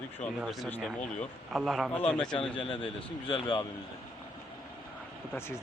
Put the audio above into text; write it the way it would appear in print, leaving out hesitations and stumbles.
Şu anda defin işlemi Diyorsun yani. oluyor. Allah rahmet eylesin. Allah mekanı cennet eylesin. Güzel bir abimizdi. Bu da sizden.